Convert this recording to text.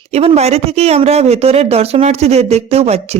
এবং বাইরে থেকেই আমরা ভেতরের দর্শনার্থীদের দেখতেও পাচ্ছি।